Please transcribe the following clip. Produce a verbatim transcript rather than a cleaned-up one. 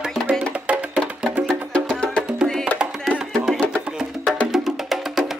Are you ready? Six, seven, six, seven. Oh, let's go.